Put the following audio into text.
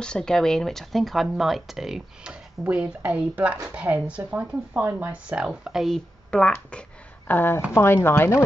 Also go in, which I think I might do, with a black pen. So if I can find myself a black Fineliner,